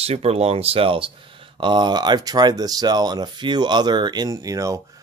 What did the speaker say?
Super long cells. I've tried this cell and a few other